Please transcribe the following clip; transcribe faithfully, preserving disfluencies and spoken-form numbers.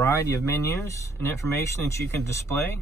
Variety of menus and information that you can display.